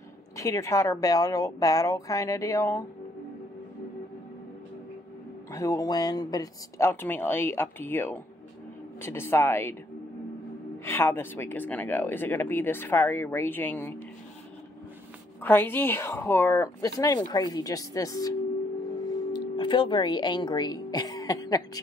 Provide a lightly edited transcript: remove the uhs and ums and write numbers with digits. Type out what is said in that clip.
Teeter-totter battle kind of deal. Who will win, but it's ultimately up to you to decide how this week is going to go. Is it going to be this fiery, raging, crazy, or it's not even crazy, just this, I feel very angry energy.